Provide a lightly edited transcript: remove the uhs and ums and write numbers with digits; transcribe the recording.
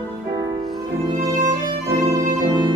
(no speech)